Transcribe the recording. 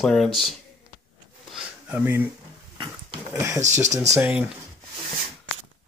Clearance. I mean, it's just insane.